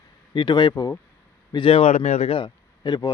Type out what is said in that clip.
ఇటువైపు విజయవాడ మీదుగా వెళ్ళిపోవాలి.